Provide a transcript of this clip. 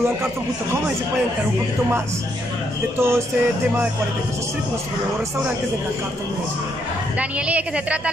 Dancarlton.com, ahí se pueden enterar un poquito más de todo este tema de 43 Street, nuestro nuevo restaurante de Dann Carlton Medellín. Daniel, ¿y de qué se trata?